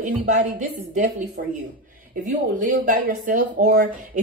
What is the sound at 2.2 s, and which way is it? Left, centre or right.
A woman's voice, right.